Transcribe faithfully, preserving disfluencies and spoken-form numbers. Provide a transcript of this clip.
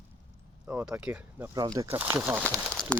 O, takie naprawdę kapciowate. Tu.